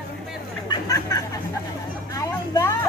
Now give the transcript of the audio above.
Ayo, Mbak.